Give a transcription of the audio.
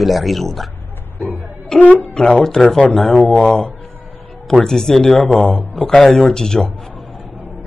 Les résoudre. Mɛɖaxó Trésor Nayɔnwú ɔ́, politicien ɖé wɛ bɔ ló ka lɛ́ nyɔ́ jijɔ.